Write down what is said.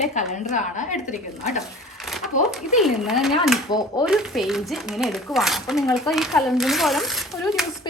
കലണ്ടറാണ് എടുത്തിരിക്കുന്നത് കേട്ടോ. അപ്പോൾ ഇതിൽ നിന്ന് ഞാനിപ്പോൾ ഒരു പേജ് ഇങ്ങനെ എടുക്കുവാണ്. അപ്പോൾ നിങ്ങൾക്ക് ഈ കലണ്ടറിന് പകരം ഒരു ന്യൂസ്